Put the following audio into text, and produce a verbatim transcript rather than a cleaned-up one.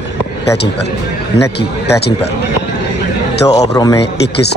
Batting पर, नकी batting पर। दो ओवरों में इक्कीस।